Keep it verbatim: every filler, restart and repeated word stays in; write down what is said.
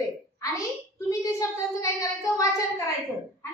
आणि तुम्ही ते शब्दांचं काय करायचं? वाचन करायचं. आणि.